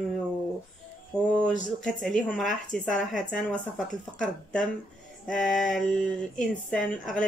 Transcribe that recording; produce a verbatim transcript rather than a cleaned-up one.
و ولقيت عليهم راحتي صراحة. وصفات الفقر الدم، آه الإنسان الأغلب.